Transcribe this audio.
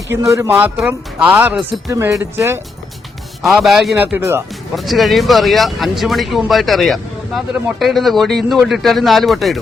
മാത്രം ആ റെസിപ്റ്റ് മേടിച്ച് ആ ബാഗിനകത്ത് ഇടുക. കുറച്ച് കഴിയുമ്പോൾ അറിയാം, 5 മണിക്ക് മുമ്പായിട്ട് അറിയാം. ഒന്നാമത്തെ മുട്ടയിടുന്ന കോഴി ഇന്ന് കൊണ്ടിട്ടാലും 4 മുട്ടയിടും.